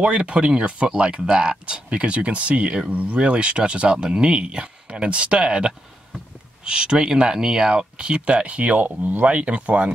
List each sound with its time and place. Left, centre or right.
0.0 s speech: right
3.2 s speech: right
8.5 s speech: right
9.2 s speech: right